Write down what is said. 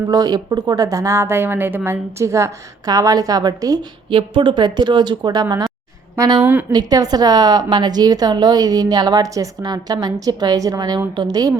ఎప్పుడు కూడా ధన ఆదాయం అనేది మంచిగా కావాలి కాబట్టి ఎప్పుడు ప్రతిరోజు కూడా మనం నిత్యావసర మన జీవితంలో దీన్ని అలవాటు చేసుకున్నట్ల మంచి ప్రయోజనం అనేది ఉంటుంది.